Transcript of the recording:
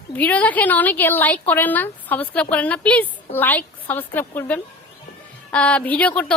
Video দেখেন অনেকে like করেন না, সাবস্ক্রাইব করেন না, please like subscribe করবেন। ভিডিও করতে।